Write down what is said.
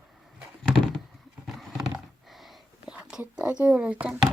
이렇게 딸기우유를 짠.